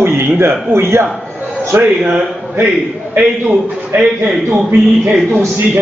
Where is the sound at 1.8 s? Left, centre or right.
Centre.